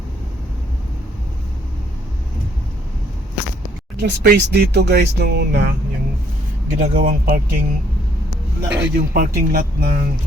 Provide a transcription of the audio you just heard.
Parking space dito guys nung una, yung ginagawang parking, yung parking lot ng